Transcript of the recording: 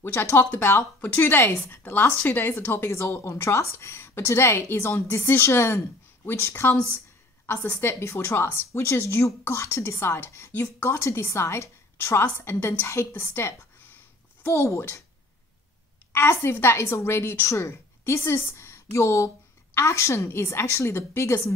Which I talked about for 2 days. The last 2 days, the topic is all on trust. But today is on decision, which comes as a step before trust, which is you've got to decide. You've got to decide, trust, and then take the step forward as if that is already true. This is your action is actually the biggest